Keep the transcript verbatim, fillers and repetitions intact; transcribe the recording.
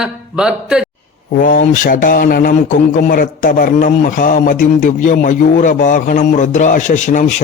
பக்த. ஓம் ஷடானனம் குங்குமரத்தவர்ணம் மகாமதிம் திவ்ய மயூரவாகனம் ருத்ராட்சசினம்.